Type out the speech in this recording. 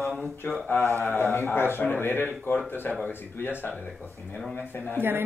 Mucho a perder el corte, o sea, porque si tú ya sales de cocinero a un escenario. Ya no hay.